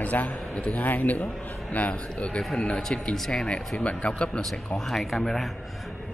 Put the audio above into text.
Ngoài ra, cái thứ hai nữa là ở cái phần trên kính xe này, ở phiên bản cao cấp nó sẽ có hai camera.